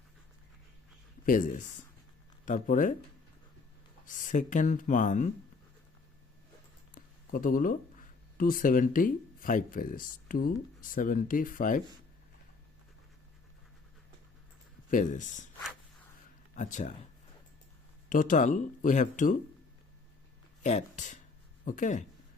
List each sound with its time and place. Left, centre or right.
1.2 s speech: left
4.0 s speech: left
6.9 s speech: left
14.8 s speech: left
16.6 s speech: left
18.1 s speech: left
20.6 s speech: left